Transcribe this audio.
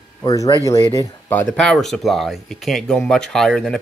or is regulated by the power supply. It can't go much higher than a